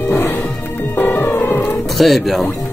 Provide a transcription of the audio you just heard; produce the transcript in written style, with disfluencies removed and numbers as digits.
Très bien.